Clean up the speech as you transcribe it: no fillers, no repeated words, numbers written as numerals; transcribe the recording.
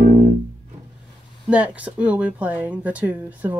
Next, we will be playing the two Civil